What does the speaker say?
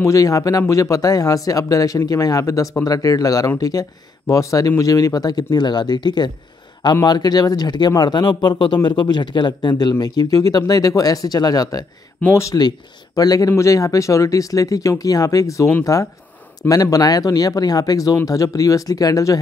मुझे यहाँ पे ना, मुझे पता है यहाँ से अप डायरेक्शन की मैं यहाँ पे 10-15 ट्रेड लगा रहा हूँ, ठीक है, बहुत सारी मुझे भी नहीं पता कितनी लगा दी, ठीक है। अब मार्केट जब ऐसे झटके मारता है ना ऊपर को, तो मेरे को भी झटके लगते हैं दिल में, क्योंकि तब ना ये देखो ऐसे चला जाता है मोस्टली। पर लेकिन मुझे यहाँ पे श्योरिटी इसलिए थी क्योंकि यहाँ पे एक जोन था, मैंने बनाया तो नहीं है, पर यहाँ पे एक जोन था जो प्रीवियसली कैंडल जो।